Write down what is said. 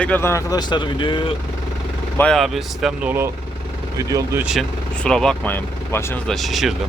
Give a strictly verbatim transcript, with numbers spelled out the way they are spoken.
Tekrardan arkadaşlar, videoyu bayağı bir sistem dolu video olduğu için kusura bakmayın. Başınızı da şişirdim.